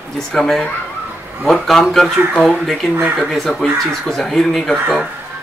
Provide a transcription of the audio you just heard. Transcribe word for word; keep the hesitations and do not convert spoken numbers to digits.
जिसका मैं बहुत काम कर चुका हूँ, लेकिन मैं कभी ऐसा कोई चीज़ को जाहिर नहीं करता हूँ।